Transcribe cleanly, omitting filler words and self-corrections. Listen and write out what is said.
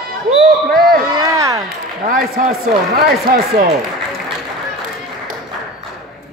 Woo, play. Yeah. Nice hustle, nice hustle.